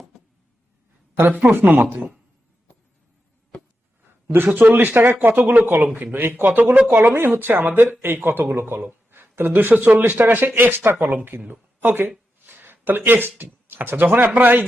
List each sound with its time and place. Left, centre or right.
1.3 s speech: right
4.3 s speech: right
7.4 s speech: right
8.8 s a sound: right
9.1 s speech: right
12.5 s a sound: right
13.1 s speech: right